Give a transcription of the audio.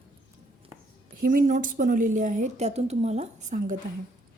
ही मी notes बनवलेली आहे, त्यातून तुम्हाला सांगत आहे.